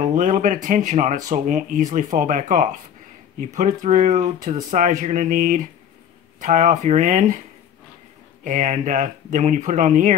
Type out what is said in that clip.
A little bit of tension on it so it won't easily fall back off. You put it through to the size you're going to need, tie off your end, and then when you put it on the ear,